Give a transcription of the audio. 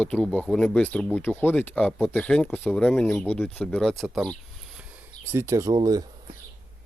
Трубах вони швидко будуть уходити, а потихеньку со временем будуть збиратися там всі тяжолі.